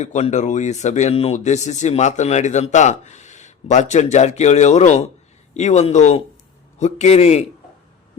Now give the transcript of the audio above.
ಕೊಂಡರು. ಈ ಸಭೆಯನ್ನು ಉದ್ದೇಶಿಸಿ ಮಾತನಾಡಿದಂಥ ಬಾಲಚಂದ್ರ ಜಾರಕಿಹೊಳಿ ಅವರು ಈ ಒಂದು ಹುಕ್ಕೇರಿ.